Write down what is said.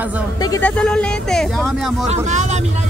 Te quitaste los lentes. Ya, mi amor. Amada, mira.